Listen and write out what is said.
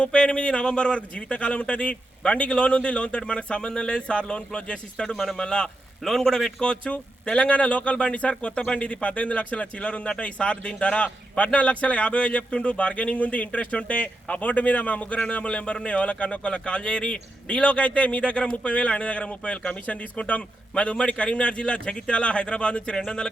38 November వరకు జీవితకాలం ఉంటుంది. బండికి లోన్ ఉంది, లోన్ తోటి మనకు సంబంధం లేదు sir. Loan close చేసి ఇస్తాడు, మనం మళ్ళా లోన్ కూడా పెట్టుకోవచ్చు. తెలంగాణ లోకల్ బండి సార్, కొత్త బండి ఇది. 18 లక్షల చిల్లర ఉందట. ఈ సార్ దీని ధర 14,50,000 చెప్తుండు. బార్గెనింగ్ ఉంది. ఇంట్రెస్ట్ ఉంటే ఆ బోర్డు మీద మా ముగ్గురు అన్నదమ్ముల నెంబర్ ఉన్నాయి, ఎవరికన్నా ఒకళ్ళకి కాల్ చేయరి. డీలోకి అయితే మీ దగ్గర 30,000, ఆయన దగ్గర 30,000 కమిషన్ తీసుకుంటాం. మాది ఉమ్మడి కరీంనగర్ జిల్లా జగిత్యాల, హైదరాబాద్ నుంచి 200.